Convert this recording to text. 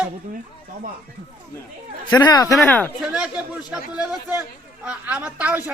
স্নেহা, স্নেহা। ছেলেকে পুরস্কার তুলে দিচ্ছে আমার তাও।